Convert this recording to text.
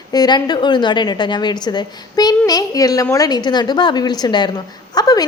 രണ്ട് ഉഴുന്നുവടയാണ് കേട്ടോ ഞാൻ മേടിച്ചത്. പിന്നെ എല്ലമോളെ എണീറ്റ് നിന്നിട്ട് ബാബി വിളിച്ചിട്ടുണ്ടായിരുന്നു. അപ്പോൾ പിന്നെ.